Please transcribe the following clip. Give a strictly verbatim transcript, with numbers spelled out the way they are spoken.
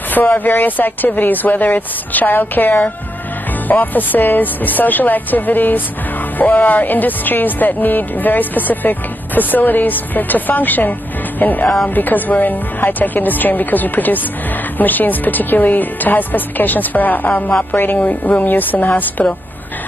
For our various activities, whether it's childcare, offices, social activities, or our industries that need very specific facilities for, to function, and, um, because we're in high-tech industry and because we produce machines particularly to high specifications for um, operating room use in the hospital.